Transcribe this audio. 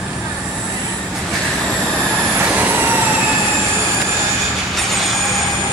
(no speech)